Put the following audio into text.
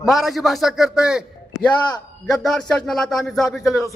माराची भाषा करतोय. या गद्दार शासनाला आता आम्ही जाब विचारले.